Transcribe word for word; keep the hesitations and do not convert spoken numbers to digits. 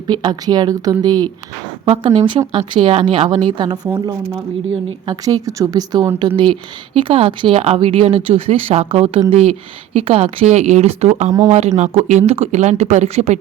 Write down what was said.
అక్షయ అడుగుతుంది. ఒక్క నిమిషం అక్షయ అని అవని తన ఫోన్లో ఉన్న వీడియోని అక్షయ్కి చూపిస్తూ ఉంటుంది. ఇక అక్షయ ఆ వీడియోను చూసి షాక్ అవుతుంది. ఇక అక్షయ ఏడుస్తూ, అమ్మవారి నాకు ఎందుకు ఇలాంటి పరీక్ష?